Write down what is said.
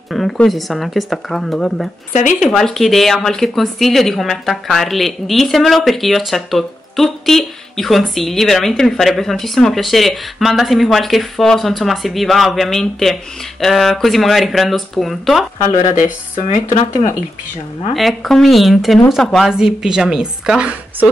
Alcuni si stanno anche staccando, vabbè. Se avete qualche idea, qualche consiglio di come attaccarli, ditemelo, perché io accetto tutti i consigli, veramente mi farebbe tantissimo piacere. Mandatemi qualche foto, insomma, se vi va ovviamente, così magari prendo spunto. Allora adesso mi metto un attimo il pigiama. Eccomi in tenuta quasi pigiamesca.